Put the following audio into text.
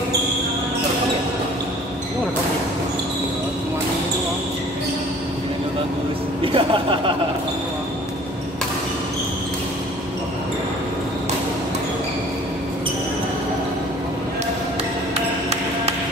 Lu ngerekam ya? Cuman ini doang. Ini bagus. Iya.